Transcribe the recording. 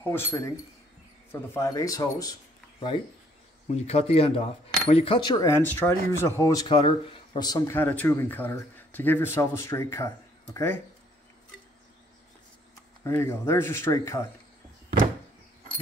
Hose fitting for the 5/8 hose, right? When you cut the end off. When you cut your ends, try to use a hose cutter or some kind of tubing cutter to give yourself a straight cut, okay? There you go. There's your straight cut.